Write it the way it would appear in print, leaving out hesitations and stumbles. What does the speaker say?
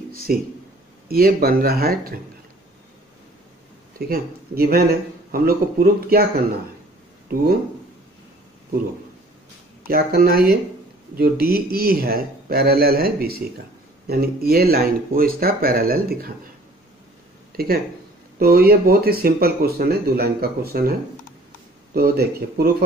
C, ये बन रहा है ट्रायंगल, ठीक है। गिवन है, हम लोग को प्रूफ क्या करना है, टू प्रूफ क्या करना है, ये जो DE है पैरेलल है BC का, यानी ये लाइन को इसका पैरेलल दिखाना है, ठीक है। तो ये बहुत ही सिंपल क्वेश्चन है, दो लाइन का क्वेश्चन है। तो देखिए प्रूफ।